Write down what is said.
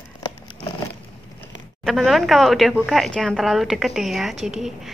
Teman-teman kalau udah buka jangan terlalu deket deh ya. Jadi